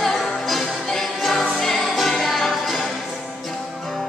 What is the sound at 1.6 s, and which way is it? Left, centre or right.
Music, centre.